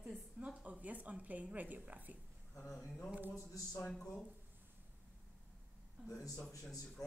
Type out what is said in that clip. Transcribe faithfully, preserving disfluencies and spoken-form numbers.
Is not obvious on plain radiography. Hannah, you know what's this sign called? The insufficiency.